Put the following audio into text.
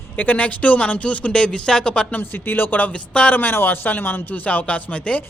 ఇక నెక్స్ట్ మనం చూసుకుంటే విశాఖపట్నం సిటీలో కూడా విస్తారమైన వర్షాన్ని మనం చూసే అవకాశం అయితే.